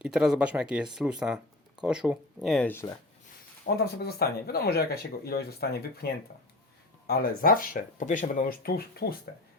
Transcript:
I teraz zobaczmy, jaki jest luz na koszu. Nie jest źle. On tam sobie zostanie. Wiadomo, że jakaś jego ilość zostanie wypchnięta. Ale zawsze powierzchnie będą już tłuste.